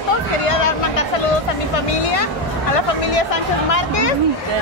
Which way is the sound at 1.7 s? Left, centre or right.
Left.